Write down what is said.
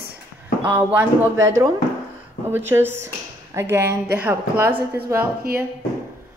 One more bedroom, which is, again, they have a closet as well here.